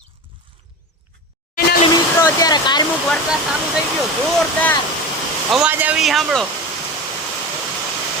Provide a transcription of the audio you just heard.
Finally મિત્રો, અત્યારે કારમુખ વરસાદ ચાલુ થઈ ગયો, જોરદાર અવાજ આવી, સાંભળો.